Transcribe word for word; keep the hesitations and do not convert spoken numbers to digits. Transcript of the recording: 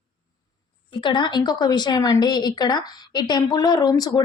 ఇక్కడ ఇంకొక విషయం అండి, ఇక్కడ ఈ టెంపుల్లో రూమ్స్ కూడా.